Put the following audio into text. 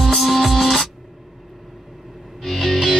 (no speech)